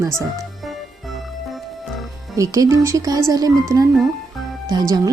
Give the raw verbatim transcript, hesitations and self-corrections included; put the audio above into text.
नसत. एके दिवशी काय झाले मित्रांनो, त्या जंगलात.